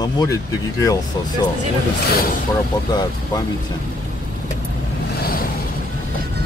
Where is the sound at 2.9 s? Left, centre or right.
Centre.